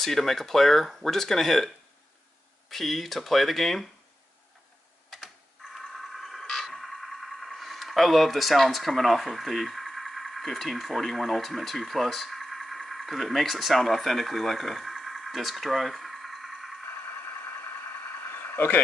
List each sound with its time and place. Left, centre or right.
0.0 s speech: centre
2.7 s speech: centre
5.8 s scrape: centre
6.4 s speech: centre
18.3 s vehicle: left